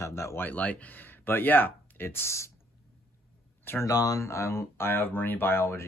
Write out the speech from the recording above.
Have that white light. But yeah, it's turned on. I have marine biology.